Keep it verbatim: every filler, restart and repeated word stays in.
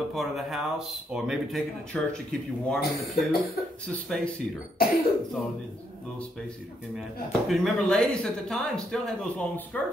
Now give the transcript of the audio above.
Part of the house, or maybe take it to church to keep you warm in the pew. It's a space heater. That's all it is. A little space heater. Can you imagine? Because remember, ladies at the time still had those long skirts.